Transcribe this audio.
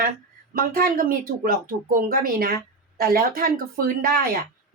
บางท่านก็มีถูกหลอกถูกโกงก็มีนะ แต่แล้วท่านก็ฟื้นได้อะ